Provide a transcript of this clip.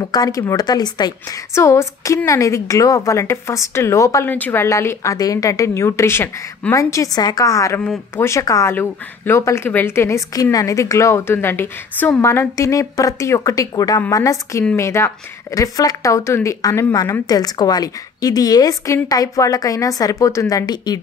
ముఖానికి ముడతలు ఇస్తాయి. సో స్కిన్ అనేది గ్లో అవ్వాలంటే ఫస్ట్ లోపల నుంచి వెళ్ళాలి. అదేంటంటే న్యూట్రిషన్, మంచి శాకాహారము, పోషకాలు లోపలికి వెళ్తేనే స్కిన్ అనేది గ్లో అవుతుందండి. సో మనం తినే ప్రతి ఒక్కటి కూడా మన స్కిన్ మీద రిఫ్లెక్ట్ అవుతుంది అని మనం తెలుసుకోవాలి. ఇది ఏ స్కిన్ టైప్ వాళ్ళకైనా సరిపోతుందండి. ఈ